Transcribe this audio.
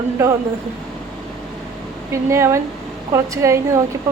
ഉണ്ടോയെന്ന്. പിന്നെ അവൻ കുറച്ച് കഴിഞ്ഞ് നോക്കിയപ്പോൾ.